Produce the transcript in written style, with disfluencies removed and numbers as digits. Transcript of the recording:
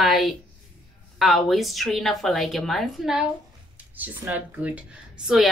My waist trainer for like a month now. It's just not good. So yeah.